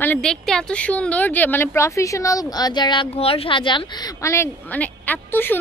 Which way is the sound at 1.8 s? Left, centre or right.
Left.